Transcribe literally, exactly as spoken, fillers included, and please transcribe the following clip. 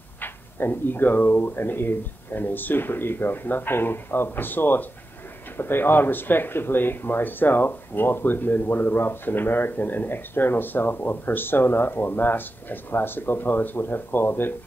An ego, an id, and a superego. Nothing of the sort. But they are respectively myself, Walt Whitman, one of the roughs, an American, an external self or persona or mask, as classical poets would have called it,